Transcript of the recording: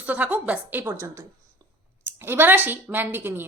থাকুক, ব্যাস এই পর্যন্তই। এবার আসি ম্যান্ডিকে নিয়ে।